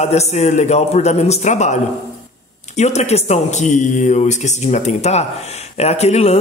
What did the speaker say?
Ia ser legal por dar menos trabalho. E outra questão que eu esqueci de me atentar é aquele lance.